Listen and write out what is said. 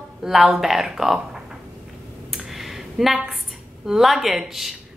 L'albergo. Next, luggage.